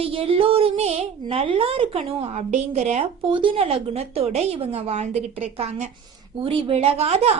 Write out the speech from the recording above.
எல்லோருமே நல்லா இருக்கணும் அப்படிங்கிற பொதுநல குணத்தோட இவங்க வாழ்ந்துகிட்டு இருக்காங்க. உரி விலகாத.